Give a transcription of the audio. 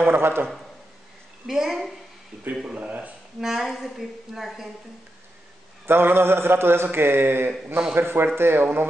Guanajuato? Bien. The people nice. Nice, la gente. Estamos hablando hace rato de eso, que una mujer fuerte o un hombre.